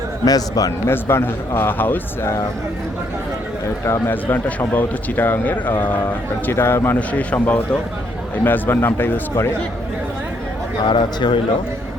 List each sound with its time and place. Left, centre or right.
0.3 s a man's voice: left
0.9 s a man's voice: left
3.8 s a man's voice: left
4.1 s a man's voice: left
7.1 s a man's voice: centre
10.8 s a man's voice: left